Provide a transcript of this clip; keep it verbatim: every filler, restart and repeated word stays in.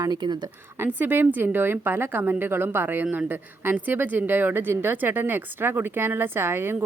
കാണിക്കുന്നത്. അൻസിബയും ജിന്റോയും പല കമൻറ്റുകളും പറയുന്നുണ്ട്. അൻസിബ ജിന്റോയോട് ജിന്റോ ചേട്ടന് എക്സ്ട്രാ കുടിക്കാനുള്ള ചായയും.